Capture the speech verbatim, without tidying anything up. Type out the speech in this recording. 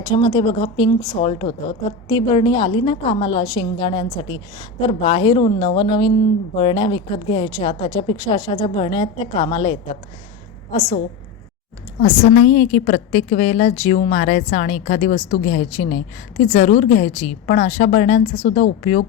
त्याच्यामध्ये बघा pink salt होतं, तर ती बरणी आली ना कामाला शेंगदाण्यांसाठी. तर बाहेरून नवनवीन बरण्या विकत घ्यायच्या, त्याच्यापेक्षा अशा ज्या बरण्या आहेत त्या कामाला येतात. असो, असं नाही आहे की प्रत्येक वेळेला जीव मारायचा आणि एखादी वस्तू घ्यायची नाही, ती जरूर घ्यायची, पण अशा बरण्यांचासुद्धा उपयोग.